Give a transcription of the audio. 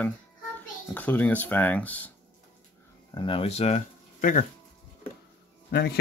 Including his fangs. And now he's bigger. In any case,